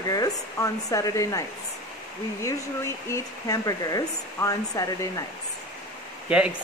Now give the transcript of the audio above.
On Saturday nights. We usually eat hamburgers on Saturday nights. Get.